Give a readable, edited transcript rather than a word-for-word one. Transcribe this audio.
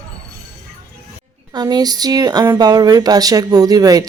আমি এসেছি আমার বাবার বাড়ির পাশে এক বৌদির বাড়িতে।